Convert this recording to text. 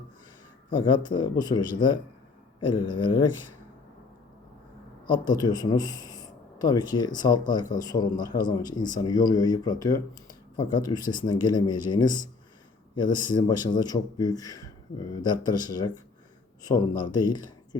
Fakat bu süreci de el ele vererek atlatıyorsunuz. Tabii ki sağlıkla alakalı sorunlar her zaman için insanı yoruyor, yıpratıyor. Fakat üstesinden gelemeyeceğiniz ya da sizin başınıza çok büyük dertler açacak sorunlar değil.